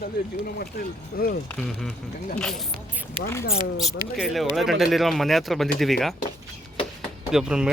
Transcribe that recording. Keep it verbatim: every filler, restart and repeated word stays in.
ಜೀವನ ಮಾಡ್ತಾ ಇಲ್ಲ. ಹ್ಞೂ ಹ್ಞೂ ಹ್ಞೂ ಓಕೆ, ಇಲ್ಲಿ ಒಳ ದಂಡೆಯಲ್ಲಿರೋ ಮನೆ ಹತ್ರ ಬಂದಿದ್ದೀವಿ ಈಗ. ಒಬ್ರು.